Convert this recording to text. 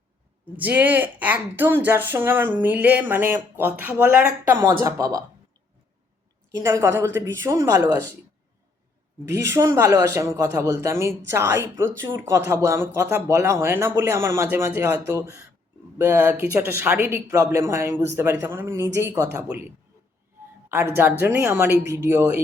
যে একদম যার সঙ্গে আমার মিলে, মানে কথা বলার একটা মজা পাওয়া। কিন্তু আমি কথা বলতে ভীষণ ভালোবাসি, ভীষণ ভালোবাসি আমি কথা বলতে। আমি চাই প্রচুর কথা বল, আমি কথা বলা হয় না বলে আমার মাঝে মাঝে হয়তো কিছু একটা শারীরিক প্রবলেম হয়, আমি বুঝতে পারি, তখন আমি নিজেই কথা বলি। আর যার জন্যই আমার এই ভিডিও, এই।